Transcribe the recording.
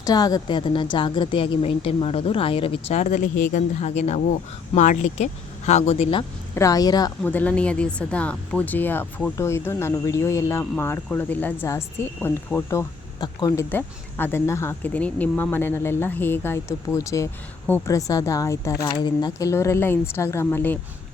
ಆಗುತ್ತೆ ಅದನ್ನು ಜಾಗ್ರತೆಯಾಗಿ ಮೇಂಟೈನ್ ಮಾಡೋದು. ರಾಯರ ವಿಚಾರದಲ್ಲಿ ಹೇಗಂದ್ರೆ ಹಾಗೆ ನಾವು ಮಾಡಲಿಕ್ಕೆ ಆಗೋದಿಲ್ಲ. ರಾಯರ ಮೊದಲನೆಯ ದಿವಸದ ಪೂಜೆಯ ಫೋಟೋ ಇದು. ನಾನು ವಿಡಿಯೋ ಎಲ್ಲ ಮಾಡ್ಕೊಳ್ಳೋದಿಲ್ಲ ಜಾಸ್ತಿ, ಒಂದು ಫೋಟೋ ತಕ್ಕೊಂಡಿದ್ದೆ, ಅದನ್ನು ಹಾಕಿದ್ದೀನಿ. ನಿಮ್ಮ ಮನೆಯಲ್ಲೆಲ್ಲ ಹೇಗಾಯಿತು ಪೂಜೆ, ಹೂ ಪ್ರಸಾದ ಆಯಿತಾ ರಾಯರಿಂದ? ಕೆಲವರೆಲ್ಲ ಇನ್ಸ್ಟಾಗ್ರಾಮಲ್ಲಿ.